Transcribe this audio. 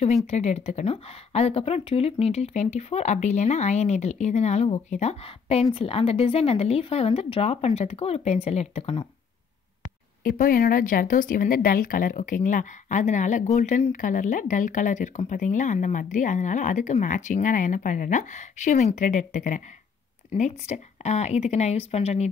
ஷூவிங் thread எடுத்துக்கணும். அதுக்கப்புறம் tulip needle 24, அப்படி இல்லைன்னா அயன் நீடில் எதுனாலும் ஓகே தான். பென்சில், அந்த டிசைன் அந்த லீஃபை வந்து ட்ரா பண்ணுறதுக்கு ஒரு பென்சில் எடுத்துக்கணும். இப்போ என்னோடய ஜர்தோசி வந்து டல் கலர் ஓகேங்களா, அதனால் கோல்டன் கலரில் டல் கலர் இருக்கும் பார்த்தீங்களா, அந்த மாதிரி. அதனால் அதுக்கு மேட்சிங்காக நான் என்ன பண்ணுறேன்னா ஷூவிங் த்ரெட் எடுத்துக்கிறேன். நெக்ஸ்ட் இதுக்கு நான் யூஸ் பண்ணுற